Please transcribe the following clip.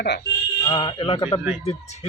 এলাকাটা বিদ্যুৎ।